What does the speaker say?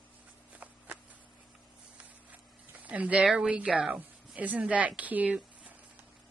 And there we go. Isn't that cute?